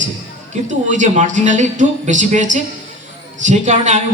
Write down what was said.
কিন্তু ওই যে মার্জিনালি একটু বেশি পেয়েছে, সেই কারণে আমি।